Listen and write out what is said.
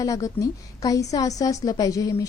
लागत नाही. काहीसं असं असलं पाहिजे हे.